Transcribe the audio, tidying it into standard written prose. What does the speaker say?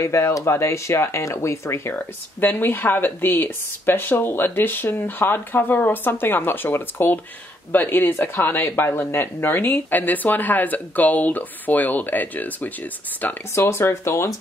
Veil, Vardacia, and We Three Heroes. Then we have the special edition hardcover or something. I'm not sure what it's called, but it is Akane by Lynette Noni, and this one has gold foiled edges, which is stunning. Sorcerer of Thorns.